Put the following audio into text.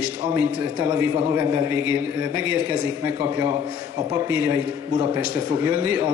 Amint Tel Avivban november végén megérkezik, megkapja a papírjait, Budapestre fog jönni.